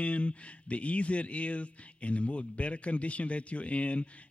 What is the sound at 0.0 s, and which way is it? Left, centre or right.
Speech, left.